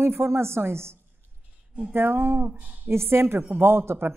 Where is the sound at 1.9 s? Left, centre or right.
Right.